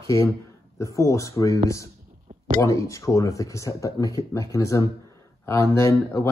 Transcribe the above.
In the four screws, one at each corner of the cassette deck mechanism, and then away.